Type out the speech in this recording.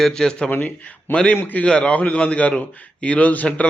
చేస్తామని, మరీ ముఖ్యంగా రాహుల్ గాంధీ గారు ఈరోజు సెంట్రల్.